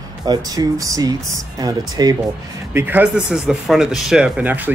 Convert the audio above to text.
Two seats and a table. Because this is the front of the ship, and actually